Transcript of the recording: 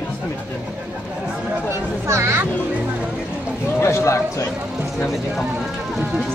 Schlagzeug.